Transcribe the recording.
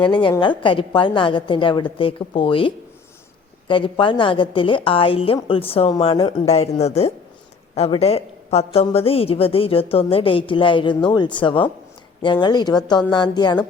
അങ്ങനെ ഞങ്ങൾ കരിപ്പാൽ നാഗത്തിന്റെ അവിടത്തേക്ക് പോയി. കരിപ്പാൽ നാഗത്തിൽ ആയില്യം ഉത്സവമാണ് ഉണ്ടായിരുന്നത്. അവിടെ 19, 20, 21 ഡേറ്റിലായിരുന്നു ഉത്സവം. ഞങ്ങൾ 21-ാം തീയതിയാണ്.